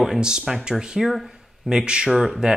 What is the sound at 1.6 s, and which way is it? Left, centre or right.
Speech, centre.